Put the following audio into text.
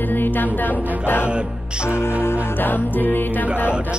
Dum dum dum dum. Dum diddly dum dum.